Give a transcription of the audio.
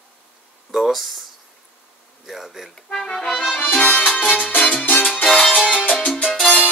Dos, ya del.